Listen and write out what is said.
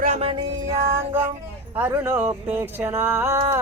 రమణీయాంగం అరుణోపేక్షణా.